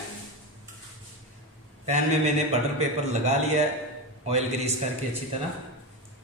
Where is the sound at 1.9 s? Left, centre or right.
Centre.